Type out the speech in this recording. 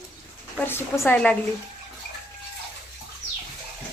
फरशी पुसायला लागली.